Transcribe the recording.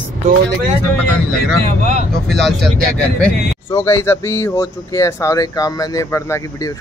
तो लेकिन इसमें पता नहीं लग रहा। तो फिलहाल चलते हैं घर पे। सो गाइस अभी हो चुके हैं सारे काम, मैंने वरना की वीडियो।